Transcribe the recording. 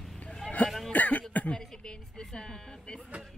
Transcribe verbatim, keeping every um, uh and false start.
Parang lubog pa rin si Venice doon sa best niya.